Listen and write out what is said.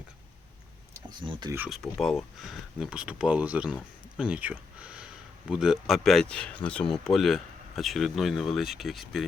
Знутрі щось попало, не поступало зерно. Ну нічого. Буде опять на цьому полі очередной невеличкий експеримент.